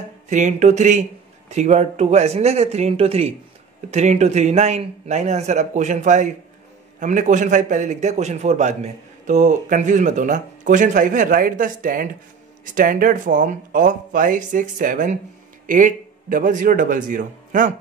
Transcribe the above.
3 into 3, 3 बार 2 को ऐसे नहीं लिखते, 3 into 3, 3 into 3 9, 9 answer. अब क्वेश्चन 5, हमने क्वेश्चन 5 पहले लिख दिया, क्वेश्चन 4 बाद में, तो कंफ्यूज मत होना। क्वेश्चन 5 है write the standard form of 5 6 7 8 00 00। हाँ।